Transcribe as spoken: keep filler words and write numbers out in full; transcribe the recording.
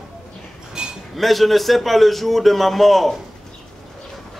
Mais je ne sais pas le jour de ma mort.